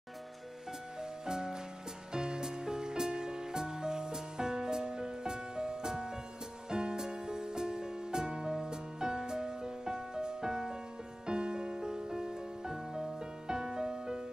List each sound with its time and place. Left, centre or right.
1.2 s music: right